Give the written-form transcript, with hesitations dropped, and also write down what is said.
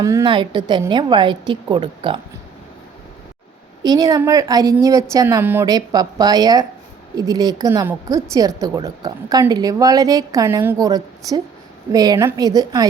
നന്നായിട്ട് തന്നെ വഴറ്റി കൊടുക്കാം. ഇനി നമ്മൾ അരിഞ്ഞു വെച്ച നമ്മുടെ പപ്പായ ഇതിലേക്ക് നമുക്ക് ചേർത്ത് കൊടുക്കാം. കണ്ടില്ലേ, വളരെ കനം കുറച്ച് വേണം ഇത്.